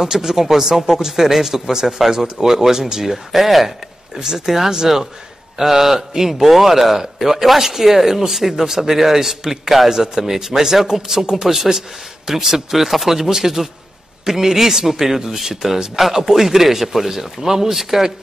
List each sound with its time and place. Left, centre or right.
0.0 s a man's voice: centre
2.0 s a man's voice: centre
3.3 s a man's voice: centre